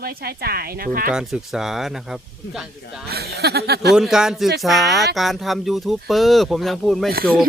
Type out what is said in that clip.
ไว้ใช้จ่ายนะคะ ทุนการศึกษานะครับ การศึกษา ทุนการศึกษาการทำยูทูบเบอร์ผมยังพูดไม่จบ